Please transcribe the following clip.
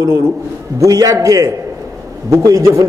Loolu bu yàggee bu koy jëfandikoo.